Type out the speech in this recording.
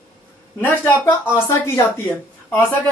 Next आपका आशा की जाती है। आशा का।